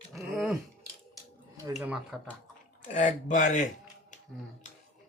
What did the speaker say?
এই যে মাথাটা। একবারে। হুম।